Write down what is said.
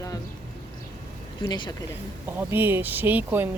Abi. Güneş Akademi. Abi şeyi koymuş.